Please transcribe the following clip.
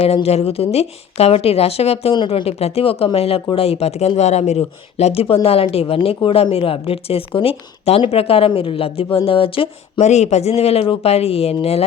జరుగుతుంది. కాబట్టి రాష్ట్ర వ్యాప్తంగా ఉన్నటువంటి ప్రతి ఒక్క మహిళ కూడా ఈ పథకం ద్వారా మీరు లబ్ధి పొందాలంటే ఇవన్నీ కూడా మీరు అప్డేట్ చేసుకొని దాని ప్రకారం మీరు లబ్ధి పొందవచ్చు. మరి ఈ 18,000 రూపాయలు ఈ నెల.